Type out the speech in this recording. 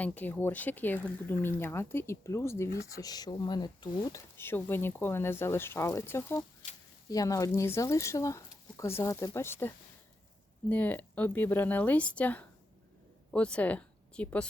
Маленький горщик, я його буду міняти. І плюс дивіться, що в мене тут, щоб ви ніколи не залишали цього. Я на одній залишила показати, бачите, не обібране листя. Оце, типу,